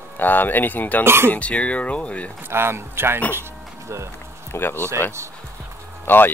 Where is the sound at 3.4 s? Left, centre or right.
Right.